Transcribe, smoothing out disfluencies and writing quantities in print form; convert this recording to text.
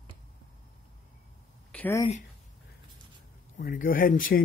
Okay, we're going to go ahead and change.